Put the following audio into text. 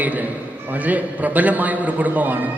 വളരെ പ്രബലമായ ഒരു കുടുംബമാണ്.